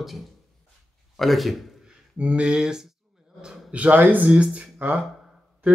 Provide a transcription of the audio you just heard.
Olha aqui, nesse instrumento já existe a